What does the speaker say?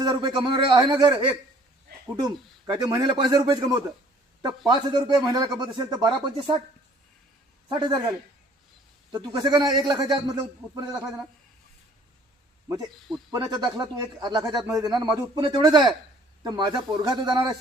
हजार रुपये कमवणारे आहे ना घर एक कुटुंब, काय ते महिन्याला 5,000 रुपयेच कमवतं, तर 5,000 रुपये महिन्याला कमवत असेल तर 12 पंचे 60, 60,000 झाले. तर तू कसं का ना 1 लाखाच्या आतमधलं उत्पन्नाचा दाखला देणार? म्हणजे उत्पन्नाचा दाखला तू 1 लाखाच्या आतमध्ये देणार, माझं उत्पन्न तेवढंच आहे, तर माझा पोरगा जो जाणार आहे.